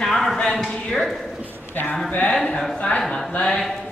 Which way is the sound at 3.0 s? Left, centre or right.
Centre.